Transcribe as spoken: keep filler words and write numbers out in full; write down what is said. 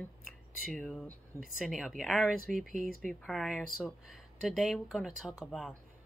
to sending up your R S V Ps be prior. So today we're gonna talk about